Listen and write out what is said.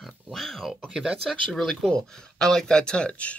Wow. Okay, that's actually really cool. I like that touch.